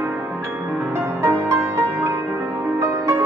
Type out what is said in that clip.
(no speech)